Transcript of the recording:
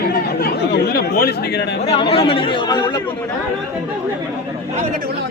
உள்ள போலீஸ் நிக்கிறானே.